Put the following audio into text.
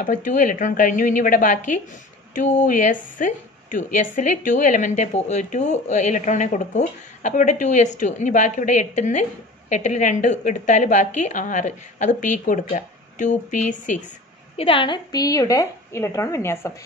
അപ്പോൾ 2 ഇലക്ട്രോൺ കഴിഞ്ഞു. ഇനി ഇവിടെ ബാക്കി 2s2, എസ്സിൽ 2 എലമെൻറ്റ് 2 ഇലക്ട്രോണെ കൊടുക്കൂ. അപ്പോൾ ഇവിടെ 2s2. ഇനി ബാക്കി ഇവിടെ 8-ൽ 2 എടുത്താൽ ബാക്കി 6, അത് പി കൊടുക്കുക, 2p6. ഇതാണ് പിയുടെ ഇലക്ട്രോൺ വിന്യാസം.